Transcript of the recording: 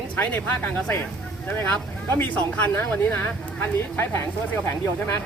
ใช้ในภาคการเกษตรใช่ไหมครับ ก็มี 2 คันนะวันนี้นะ คันนี้ใช้แผงโซลาร์เซลล์แผงเดียวใช่ไหม